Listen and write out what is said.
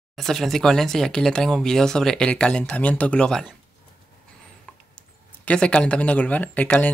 Soy Francisco Valencia y aquí le traigo un video sobre el calentamiento global. ¿Qué es el calentamiento global?